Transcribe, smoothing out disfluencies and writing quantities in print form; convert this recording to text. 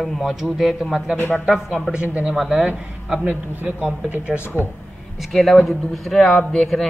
मौजूद है, तो मतलब ये बड़ा टफ कंपटीशन देने वाला है अपने दूसरे कॉम्पिटिटर्स को। इसके अलावा जो दूसरे आप देख रहे